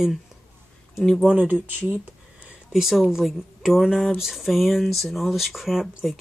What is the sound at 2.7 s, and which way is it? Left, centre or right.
Speech, centre.